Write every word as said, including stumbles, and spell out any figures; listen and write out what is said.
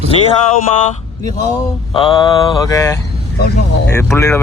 നീ ഹാവ് മാ. 你好， ഓ, okay. 早上好。 പുള്ളിയുടെ.